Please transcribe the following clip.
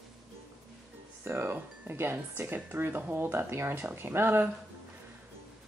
So again, stick it through the hole that the yarn tail came out of.